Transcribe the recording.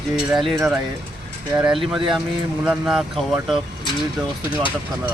जी rally येणार आहे, त्या रॅलीमध्ये आम्ही मुलांना खाऊ वाटप, विविध वस्तूंचे वाटप करणार.